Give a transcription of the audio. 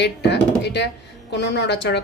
এটা কোনো নড়াচড়া।